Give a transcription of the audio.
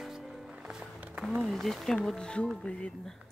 Ой, здесь прям вот зубы видно.